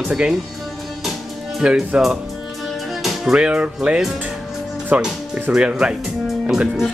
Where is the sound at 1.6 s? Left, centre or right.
Centre.